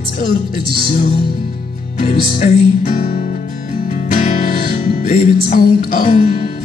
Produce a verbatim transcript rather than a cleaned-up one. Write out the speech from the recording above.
To the picture show, baby stay, baby don't go.